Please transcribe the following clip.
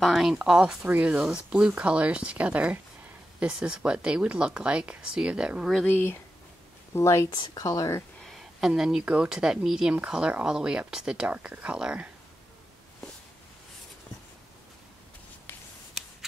Combine all three of those blue colors together, this is what they would look like. So you have that really light color, and then you go to that medium color all the way up to the darker color.